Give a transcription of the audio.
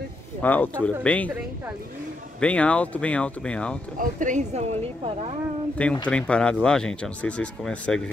Olha a altura, bem, bem alto, bem alto, bem alto. Olha o trenzão ali parado. Tem um trem parado lá, gente. Eu não sei se vocês conseguem ver.